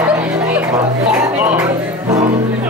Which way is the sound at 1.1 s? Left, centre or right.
Centre.